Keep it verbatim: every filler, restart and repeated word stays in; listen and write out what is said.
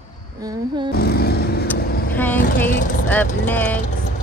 Mm-hmm. Pancakes up next.